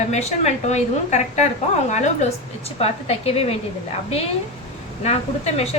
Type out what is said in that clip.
மெஷர்மெண்ட்டும் இதுவும் கரெக்டாக இருக்கும். அவங்க அளவு ப்ளவுஸ் வச்சு பார்த்து தைக்கவே வேண்டியதில்லை. அப்படியே நான் கொடுத்த மெஷர்.